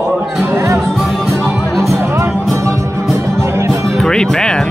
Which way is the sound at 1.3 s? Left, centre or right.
Right.